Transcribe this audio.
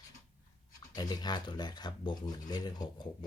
ได้เลข 5 ตัวแรกครับ บวก 1 ได้เลข 6 6